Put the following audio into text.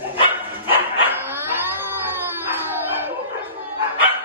Wow!